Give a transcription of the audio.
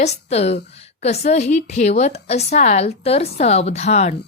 व्यस्त कसंही ठेवत असाल तर सावधान.